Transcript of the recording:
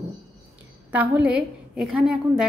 তাহলে এখানে এখন।